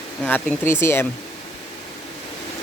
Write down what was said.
Ang ating 3cm.